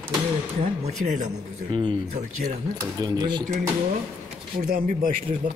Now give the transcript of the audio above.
Dönerekten makineyle mi bu dönüyor? Tabii cereyanı. Tabii döndüğü Böyle için. dönüyor. Buradan bir başlıyor. Bak.